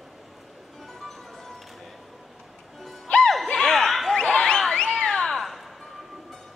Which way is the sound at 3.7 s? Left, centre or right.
Centre.